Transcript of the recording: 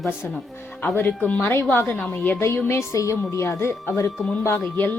வசனம். அவருக்கு மறைவாக நாம எதையுமே செய்ய முடியாது. அவருக்கு முன்பாக.